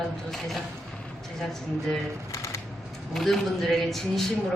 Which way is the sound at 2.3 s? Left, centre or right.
Left.